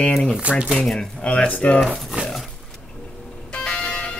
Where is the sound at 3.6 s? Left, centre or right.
Left.